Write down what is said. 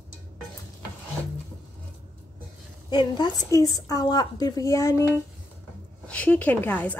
And that is our biryani chicken, guys.